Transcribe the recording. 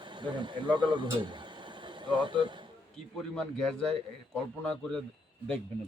দেখেন এর লগে লগে হয়ে যায়। তো অতএব কী পরিমাণ গ্যাস যায় কল্পনা করে দেখবেন।